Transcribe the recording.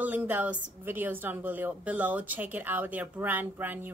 Link those videos down below. Check it out. They're brand new.